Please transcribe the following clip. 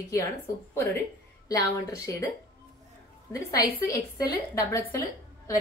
Super ഒരു lavender shade. ഇതിന് size XL, XXL.